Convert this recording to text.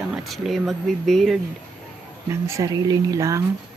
At sila yung magbi-build ng sarili nilang.